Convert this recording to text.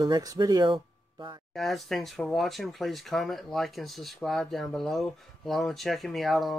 The next video. Bye. Guys, thanks for watching. Please comment, like, and subscribe down below, along with checking me out on